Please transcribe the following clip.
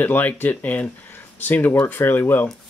It liked it and seemed to work fairly well.